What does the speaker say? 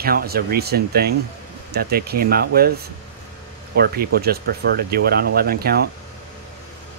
Count is a recent thing that they came out with, or people just prefer to do it on 11 count.